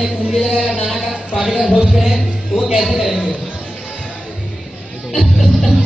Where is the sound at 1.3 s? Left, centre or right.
Centre.